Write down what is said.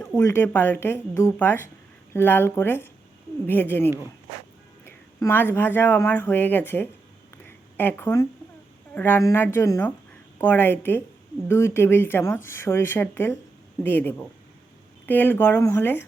উল্টে পাল্টে দুপাশ লাল করে ভেজে নিব। মাছ ভাজাও আমার হয়ে গেছে। এখন রান্নার জন্য কড়াইতে 2 টেবিল চামচ সরিষার তেল দিয়ে দেব। তেল গরম হলে।